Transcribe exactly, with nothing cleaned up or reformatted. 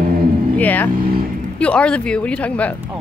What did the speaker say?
Yeah. You are the view. What are you talking about? Oh.